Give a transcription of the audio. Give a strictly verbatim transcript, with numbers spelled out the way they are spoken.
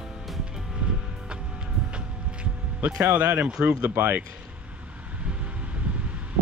Look how that improved the bike.